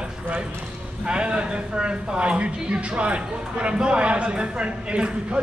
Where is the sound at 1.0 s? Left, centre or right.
Centre.